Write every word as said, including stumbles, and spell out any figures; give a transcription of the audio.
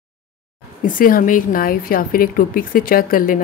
इसे हमें एक नाइफ़ या फिर एक टूथपिक से चेक कर लेना।